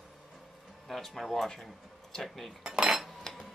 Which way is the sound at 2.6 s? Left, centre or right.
Centre.